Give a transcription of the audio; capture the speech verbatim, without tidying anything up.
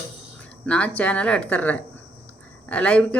நான் சேனலை எடுத்துடுறேன். லைவுக்கு.